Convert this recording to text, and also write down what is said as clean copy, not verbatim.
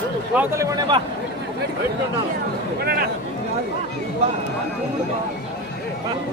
అవతలి బా.